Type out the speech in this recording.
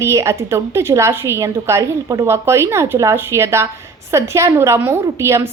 ಅತಿ ದೊಡ್ಡ ಜಲಾಶಯ ಎಂದು ಕರೆಯಲ್ಪಡುವ ಕೊಯ್ನಾ ಜಲಾಶಯದ ಸದ್ಯ 103 ಟಿಎಂಸಿ.